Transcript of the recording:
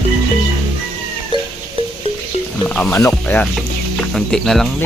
Mga manok, ayan. Unti na lang din.